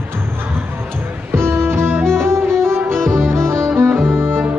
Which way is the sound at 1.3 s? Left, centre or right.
Right.